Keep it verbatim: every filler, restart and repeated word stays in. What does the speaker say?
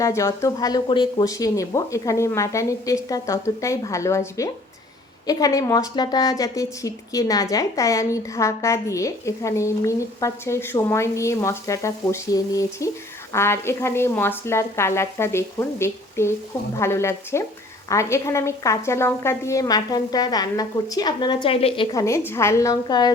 যত ভালো করে কষিয়ে নেব এখানে মাটনের টেস্টটা ততটাই ভালো আসবে। এখানে মশলাটা যাতে ছিটকে না যায় তাই আমি ঢাকা দিয়ে এখানে মিনিট পাঁচ ছয়েক সময় নিয়ে মশলাটা কষিয়ে নিয়েছি। আর এখানে মশলার কালারটা দেখুন, দেখতে খুব ভালো লাগছে। আর এখানে আমি কাঁচা লঙ্কা দিয়ে মাটনটা রান্না করছি। আপনারা চাইলে এখানে ঝাল লঙ্কা।